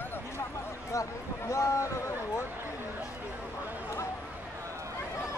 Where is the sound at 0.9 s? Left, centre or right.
Left.